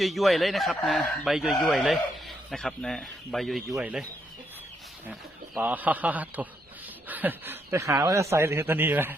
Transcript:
ย้วยๆเลยนะครับนะใบย้วยๆเลย นะครับนะใบย้วยๆเลย นะปา โถ ไปหาว่าจะใส่เลยตัวนี้ไหม